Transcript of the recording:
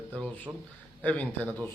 Olsun, ev internet olsun.